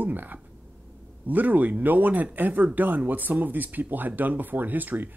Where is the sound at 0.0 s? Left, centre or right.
Right.